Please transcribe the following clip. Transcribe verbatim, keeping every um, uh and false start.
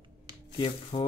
K four.